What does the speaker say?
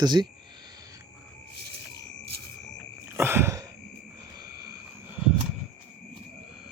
ফিরতেছি।